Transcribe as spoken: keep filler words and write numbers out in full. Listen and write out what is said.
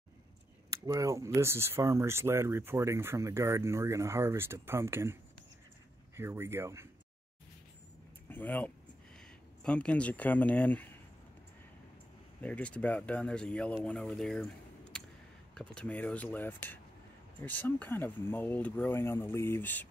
Well, this is Farmer Sled reporting from the garden. We're gonna harvest a pumpkin. Here we go. Well, pumpkins are coming in. They're just about done. There's a yellow one over there. A couple tomatoes left. There's some kind of mold growing on the leaves.